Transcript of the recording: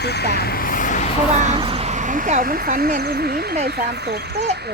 ติดตาม เพราะว่าของเจ้ามันฝันแม่นอีหลีมันได้สามตัวเป๊ะเลย